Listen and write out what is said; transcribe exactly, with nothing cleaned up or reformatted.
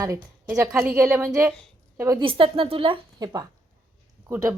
आहेत. ह्याच्या खाली गेले म्हणजे हे बघ, दिसतात ना तुला? हे पा कुठं.